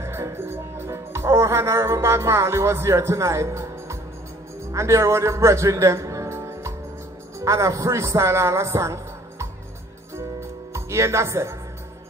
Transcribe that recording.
Our Honorable Bob Marley was here tonight. And there were the brethren them. And a freestyle all a song. He and that said.